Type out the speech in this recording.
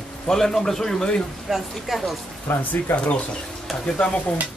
¿Cuál es el nombre suyo, me dijo? Francisca Rosa. Francisca Rosa. Aquí estamos con